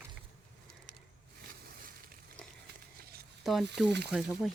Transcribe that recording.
ตอนจูมข่อยก็บ่